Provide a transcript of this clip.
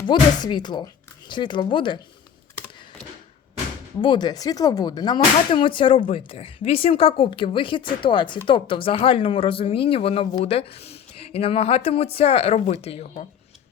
Буде світло. Світло буде? Буде, світло буде. Намагатимуться робити. Вісімка кубків, вихід з ситуації. Тобто, в загальному розумінні воно буде і намагатимуться робити його.